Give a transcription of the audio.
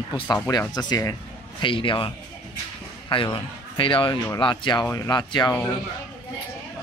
不少不了这些配料啊，还有配料有辣椒，有辣椒。